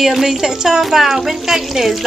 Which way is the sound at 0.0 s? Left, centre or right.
Centre.